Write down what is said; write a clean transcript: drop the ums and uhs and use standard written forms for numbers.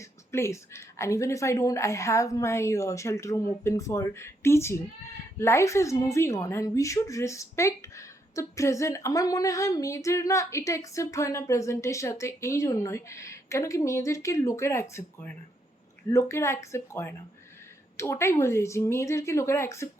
place, and even if I don't, I have my shelter home open for teaching. Life is moving on and we should respect the present. আমার মনে হয় মেয়েদের না এটা accept হয় না প্রেজেন্টের সাথে এই জন্যই, কেন কি মেয়েদেরকে লোকেরা অ্যাকসেপ্ট করে না, লোকেরা অ্যাকসেপ্ট করে না। তো ওটাই বলতে চাইছি, মেয়েদেরকে লোকেরা অ্যাকসেপ্ট।